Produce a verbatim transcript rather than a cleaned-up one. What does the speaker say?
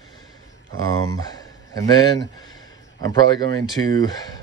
Um, and then I'm probably going to